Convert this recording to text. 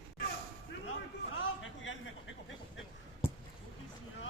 Beko gel Beko, Beko, Beko, Beko. Çok iyisin ya.